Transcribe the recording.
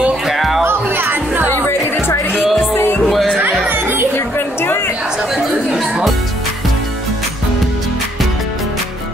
Cow. Oh yeah, no. Are you ready to try to eat this thing? Way. You're gonna do it?